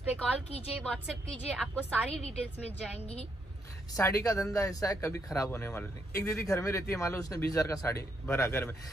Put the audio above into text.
पे कॉल कीजिए, व्हाट्सएप कीजिए, आपको सारी डिटेल्स मिल जाएंगी। साड़ी का धंधा ऐसा है कभी खराब होने वाला नहीं। एक दीदी घर में रहती है, मान लो उसने 20,000 का साड़ी भरा घर में,